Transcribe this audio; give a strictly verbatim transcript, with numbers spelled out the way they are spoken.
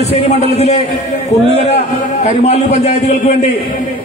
മണ്ഡലത്തിലെ കുന്നുകര, കരുമാലൂർ പഞ്ചായത്തുകൾക്ക് വേണ്ടി.